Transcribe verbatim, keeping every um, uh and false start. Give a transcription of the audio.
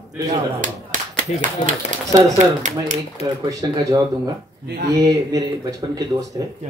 ठीक है, चलिए। सर सर मैं एक क्वेश्चन का जवाब दूंगा। ये मेरे बचपन के दोस्त है।